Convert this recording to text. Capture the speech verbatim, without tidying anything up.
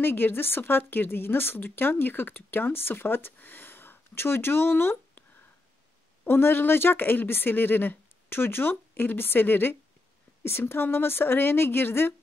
Ne girdi? Sıfat girdi. Nasıl dükkan? Yıkık dükkan, sıfat. Çocuğunun onarılacak elbiselerini. Çocuğun elbiseleri. İsim tamlaması, araya ne girdi?